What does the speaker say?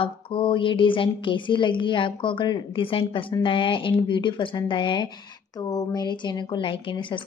आपको ये डिज़ाइन कैसी लगी, आपको अगर डिज़ाइन पसंद आया है एंड वीडियो पसंद आया है तो मेरे चैनल को like and subscribe.